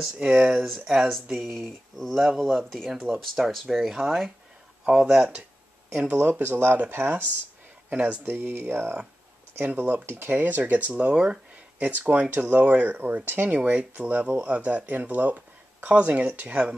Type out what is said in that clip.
Is as the level of the envelope starts very high, all that envelope is allowed to pass, and as the envelope decays or gets lower, it's going to lower or attenuate the level of that envelope, causing it to have a